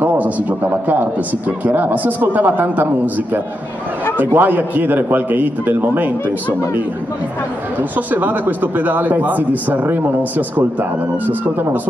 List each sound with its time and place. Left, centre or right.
0.0 s a man's voice: right
4.2 s a man's voice: right
8.1 s speech: right